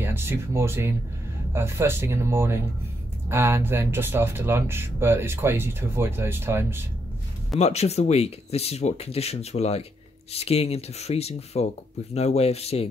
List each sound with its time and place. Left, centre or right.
0.0 s speech: centre
7.5 s speech: left